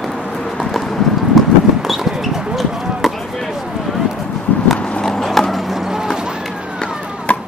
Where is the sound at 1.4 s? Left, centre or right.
Centre.